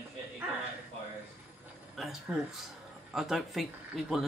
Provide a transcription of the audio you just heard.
That's Wolves. I don't think we want to.